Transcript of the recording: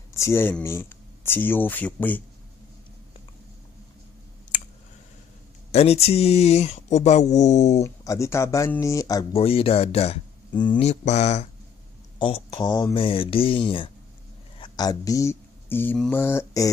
Tí ẹ̀mí tí yóò fi pé. Ẹni tí ó bá wo àbí tá a bá ní àgbọ́yé dáadáa nípa ọkàn ọmọ ẹ̀dá èèyàn àbí ìmọ̀.